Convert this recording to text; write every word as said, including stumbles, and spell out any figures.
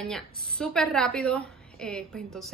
Súper rápido, eh, pues entonces.